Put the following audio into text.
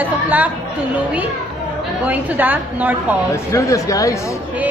Best of luck to Louie going to the North Pole. Let's do this, guys. Okay.